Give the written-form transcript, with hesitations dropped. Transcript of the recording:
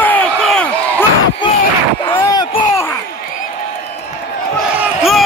Porra!